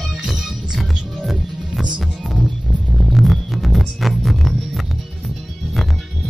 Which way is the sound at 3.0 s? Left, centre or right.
Centre.